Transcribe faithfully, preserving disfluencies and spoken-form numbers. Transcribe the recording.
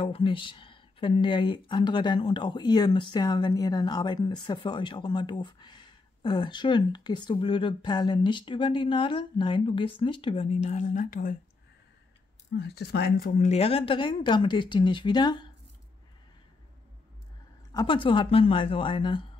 Auch nicht. Wenn der andere dann und auch ihr müsst ja, wenn ihr dann arbeiten, ist ja für euch auch immer doof. Äh, schön, gehst du blöde Perle nicht über die Nadel? Nein, du gehst nicht über die Nadel, na toll. Mach ich das mal in so einem Leere drin, damit ich die nicht wieder. Ab und zu hat man mal so eine.